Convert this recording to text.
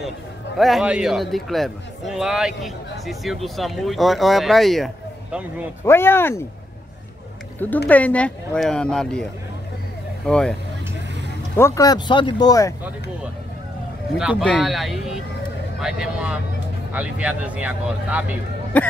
Olha as meninas de Kleber. Um like, Cicinho do Samu. Olha pra aí, ó. Tamo junto. Oi, Anne. Tudo bem, né? Olha a Ana ali, ó. Olha. Ô, Kleber, só de boa, é? Só de boa. Muito bem. Aí, mas deu uma aliviadazinha agora, tá, Bill?